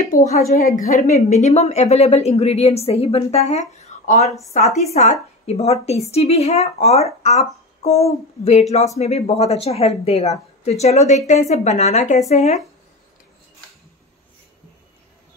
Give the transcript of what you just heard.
पोहा जो है घर में minimum available ingredient से ही बनता है और साथ ही साथ ये बहुत टेस्टी भी है और आपको वेट लॉस में भी बहुत अच्छा हेल्प देगा। तो चलो देखते हैं इसे बनाना कैसे है।